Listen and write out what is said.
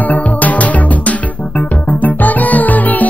Onye hụrụ ihe.